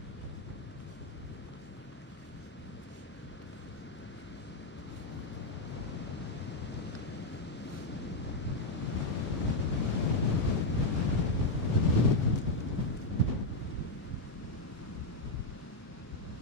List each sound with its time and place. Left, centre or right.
8.8 s waves: left